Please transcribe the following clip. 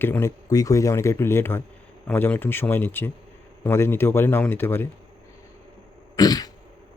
অনেক কুইক হয়ে যায়, অনেকের একটু লেট হয়। আমার যেমন একটু সময় নিচ্ছি, তোমাদের নিতেও পারে, নাও নিতে পারে।